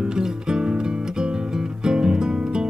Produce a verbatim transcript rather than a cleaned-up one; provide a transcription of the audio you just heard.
(no speech)